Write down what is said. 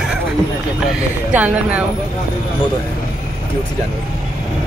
जानवर मैं हूँ। वो तो है, क्यूट सी जानवर।